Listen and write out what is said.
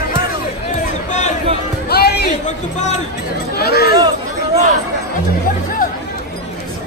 Hey, work the body.